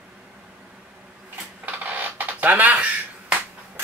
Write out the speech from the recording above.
Ça marche!